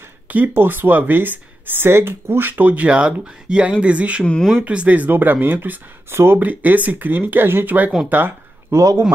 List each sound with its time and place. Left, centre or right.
0.3 s speech: right
4.2 s speech: centre
4.6 s speech: right
8.1 s a sound: right
8.7 s speech: right